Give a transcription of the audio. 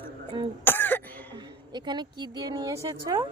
এখানে কি দিয়ে নিয়ে এসেছো?